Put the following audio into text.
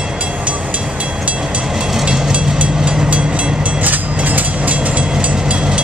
(no speech)